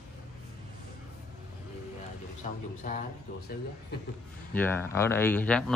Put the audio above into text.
Vì vùng sâu vùng xa chùa sư á. Dạ, ở đây sát.